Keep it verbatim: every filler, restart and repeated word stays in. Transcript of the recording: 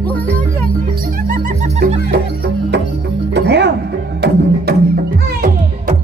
Ayo.